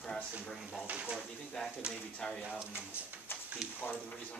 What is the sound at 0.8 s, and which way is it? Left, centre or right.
Speech, right.